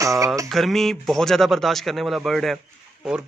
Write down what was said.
गर्मी बहुत ज़्यादा बर्दाश्त करने वाला बर्ड है और।